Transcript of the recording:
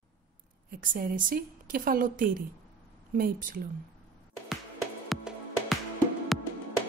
Εξαίρεση κεφαλοτύρι με ύψιλον.